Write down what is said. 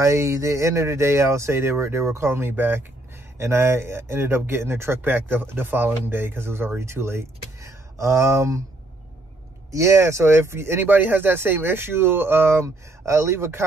By the end of the day, I'll say they were calling me back, and I ended up getting the truck back the following day because it was already too late. Yeah, so if anybody has that same issue, leave a